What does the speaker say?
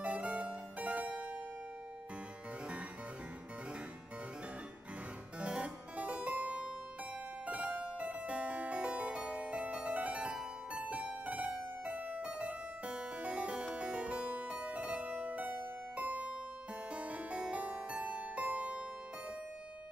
(no speech)